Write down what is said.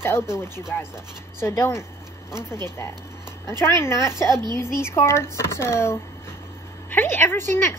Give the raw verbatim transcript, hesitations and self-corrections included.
To open with you guys though, so don't don't forget that. I'm trying not to abuse these cards. So, have you ever seen that?